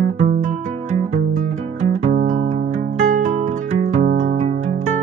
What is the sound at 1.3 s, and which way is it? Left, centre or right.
Music, right.